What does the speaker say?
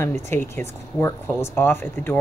Him to take his work clothes off at the door.